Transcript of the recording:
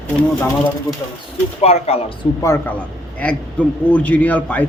কোনো দামাদামি করতে হবে না। Super colour, super colour, একদম অরিজিনাল।